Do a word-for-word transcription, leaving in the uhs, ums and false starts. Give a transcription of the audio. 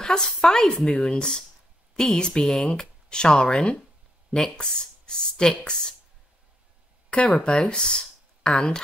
Has five moons, these being Charon, Nix, Styx, Coroebus, and.